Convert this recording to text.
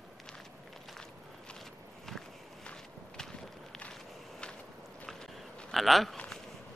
Hello.